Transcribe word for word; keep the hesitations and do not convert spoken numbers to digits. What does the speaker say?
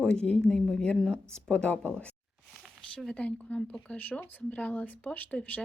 Їй неймовірно сподобалось. Швиденько вам покажу, забрала з пошти, вже.